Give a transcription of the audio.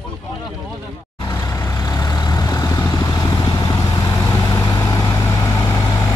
(no speech)